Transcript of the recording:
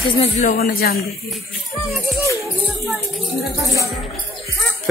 जिसमें लोगों ने जान दी।